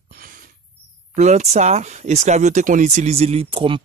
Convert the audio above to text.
Plant sa, esklav yo te konn itilize li kòm.